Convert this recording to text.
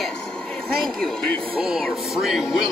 Thank you. Before Free Willy.